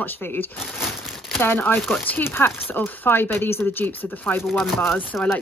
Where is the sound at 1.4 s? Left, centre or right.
Left.